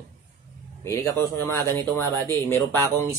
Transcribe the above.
Mahilig ako sa mga ganito mga buddy. Meron pa akong